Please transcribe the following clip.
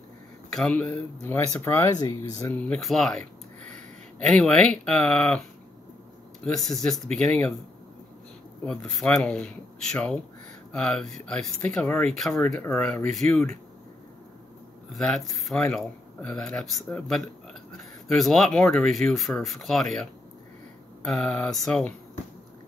Come to my surprise, he was in McFly. Anyway, this is just the beginning of the final show. I think I've already covered or reviewed that final, that episode, but there's a lot more to review for Claudia. So.